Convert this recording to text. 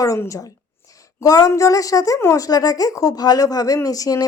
গরম জল। গরম জলের সাথে মশলাটাকে খুব ভালোভাবে মিশিয়ে নেব।